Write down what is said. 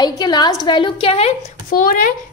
के last value क्या है, 4 है।